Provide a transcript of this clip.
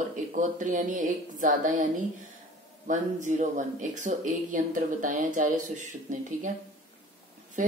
और एकोत्तर यानी एक ज्यादा यानी 101, 101 यंत्र बताए आचार्य सुश्रुत ने, ठीक है। फिर।